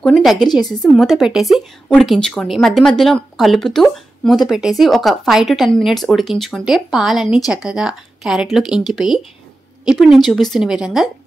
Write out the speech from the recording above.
కొన్ని దగ్గర చేసేసి మూత పెట్టేసి ఉడికించుకోండి. మధ్య మధ్యలో కలుపుతూ మూత పెట్టేసి ఒక 5 to 10 minutes ఉడికించుకుంటే పాలన్నీ చక్కగా క్యారెట్లోకి ఇంకిపోయి ఇప్పుడు నేను చూపిస్తున్న విధంగా.